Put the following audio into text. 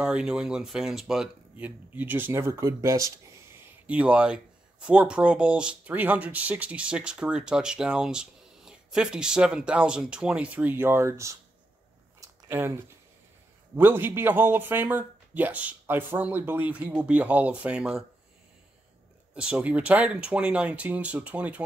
Sorry, New England fans, but you just never could best Eli. 4 Pro Bowls, 366 career touchdowns, 57,023 yards. And will he be a Hall of Famer? Yes, I firmly believe he will be a Hall of Famer. So he retired in 2019, so 2020.